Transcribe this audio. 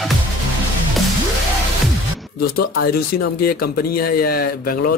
दोस्तों आरुषि नाम की एक कंपनी है, यह बेंगलोर।